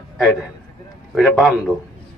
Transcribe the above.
এই দেখেন, এটা বান্ধ।